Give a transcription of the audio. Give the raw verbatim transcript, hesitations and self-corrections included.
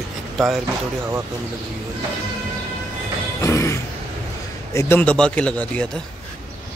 Tyre में थोड़ी हवा कम लग रही है, एकदम दबा के लगा दिया था।